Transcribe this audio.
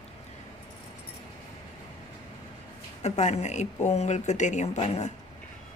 பாருங்கள், இப்போது உங்களுக்கு தெரியும் பாருங்கள்.